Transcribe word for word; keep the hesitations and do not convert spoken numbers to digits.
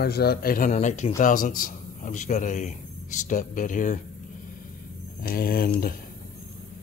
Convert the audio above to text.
There's that eight hundred eighteen thousandths. I've just got a step bit here, and